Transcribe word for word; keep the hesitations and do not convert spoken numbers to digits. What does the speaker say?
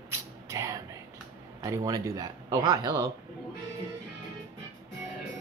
Damn it. I didn't want to do that. Oh, hi, hello.